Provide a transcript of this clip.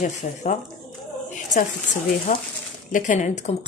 جفافه احتفظت بها. الا كان عندكم.